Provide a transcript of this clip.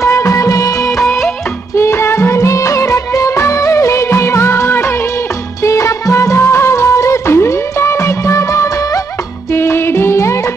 மேடை, இரவு நேரத்து மல்லிகை வாடை, திறப்பதோ ஒரு சிந்தனை கதவு, தேடி.